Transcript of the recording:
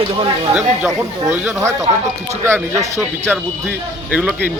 দেখুন, যখন প্রয়োজন হয় তখন তো কিছুটা নিজস্ব বিচার বুদ্ধি এগুলোকে।